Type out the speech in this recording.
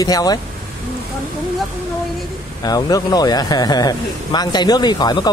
Đi theo ấy. Ừ, còn uống nước uống nôi đấy chứ. À, uống nước uống nồi á. Mang chai nước đi khỏi mất công.